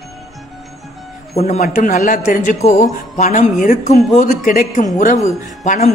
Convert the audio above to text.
ஒன்று மட்டும் நல்லா தெரிஞ்சுக்கோ, பணம் இருக்கும் போது கிடைக்கும் உறவு பணம்.